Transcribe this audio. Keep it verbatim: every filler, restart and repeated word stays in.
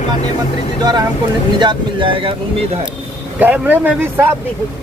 माननीय मंत्री जी द्वारा हमको निजात मिल जाएगा, उम्मीद है। कैमरे में भी साफ दिख।